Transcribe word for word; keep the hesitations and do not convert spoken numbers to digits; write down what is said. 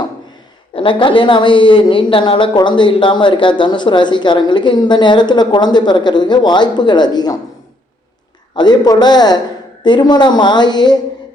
ஏன்னா கல்யாணம் ஆகி நீண்ட நாளாக குழந்தை இல்லாமல் இருக்கா தனுசு ராசிக்காரங்களுக்கு இந்த நேரத்தில் குழந்தை பிறக்கிறதுக்கு வாய்ப்புகள் அதிகம். அதே போல் திருமணம் ஆகி.